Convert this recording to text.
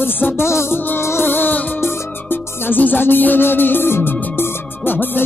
الصباح العزيز علي نبي.